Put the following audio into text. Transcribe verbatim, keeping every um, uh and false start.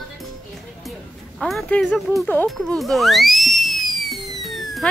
Aa, teyze buldu, ok buldu.